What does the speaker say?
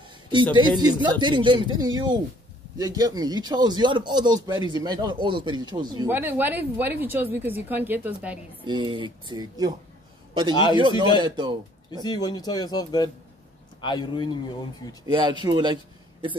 He dates. He's not dating them. He's dating you. You get me? He chose you out of all those baddies. Imagine out of all those baddies, he chose you. What if he chose because you can't get those baddies? Yeah, yo. But then you don't know that though. You see, when you tell yourself that, are you ruining your own future? Yeah, true. Like, it's.